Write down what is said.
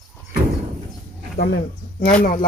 Quand même. Non, non.